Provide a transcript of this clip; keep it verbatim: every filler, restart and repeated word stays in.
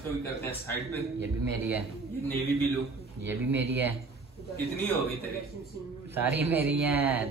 तो भी करते हैं साइड पे। ये भी मेरी है। ये नेवी ब्लू। ये भी मेरी है। कितनी होगी तेरी? सारी मेरी है।